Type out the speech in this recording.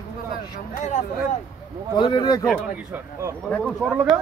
কলে রেডি রেখো। এখন সর লোকে।